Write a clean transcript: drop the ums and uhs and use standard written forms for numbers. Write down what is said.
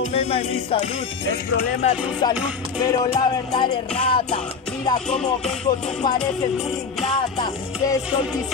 Problema de mi salud. Es problema de tu salud, pero la verdad eres rata. Mira cómo vengo, tú pareces muy ingrata. Te estoy diciendo.